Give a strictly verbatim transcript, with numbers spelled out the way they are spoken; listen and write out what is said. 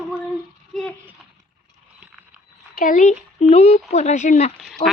বলছে খালি নো পড়াশোনা।